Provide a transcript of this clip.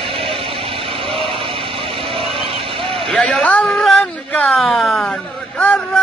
Y allá ¡Arrancan!